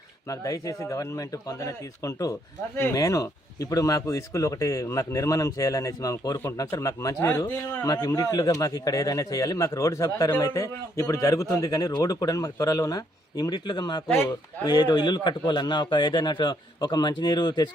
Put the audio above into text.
మాకు దయచేసి గవర్నమెంట్ పొందన తీసుకుంటూ నేను ఇప్పుడు మాకు స్కూల్ ఒకటి మాకు నిర్మాణం చేయాలనేసి మేము కోరుకుంటున్నాం సార్. మాకు మంచినీరు మాకు ఇమీడియట్గా మాకు ఇక్కడ ఏదైనా చేయాలి. మాకు రోడ్డు సౌకర్యం అయితే ఇప్పుడు జరుగుతుంది, కానీ రోడ్డు కూడా మాకు త్వరలోన ఇమీడియట్గా మాకు ఏదో ఇల్లులు కట్టుకోవాలన్నా ఒక ఏదైనా ఒక మంచినీరు తెచ్చుకో.